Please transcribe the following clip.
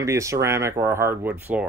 To be a ceramic or a hardwood floor.